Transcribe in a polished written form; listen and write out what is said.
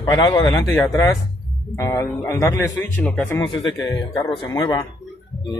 Parado adelante y atrás. Al darle switch, lo que hacemos es de que el carro se mueva.